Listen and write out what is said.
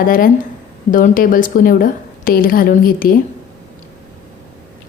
साधारण 2 टेबलस्पून एवढं तेल घालून घेते.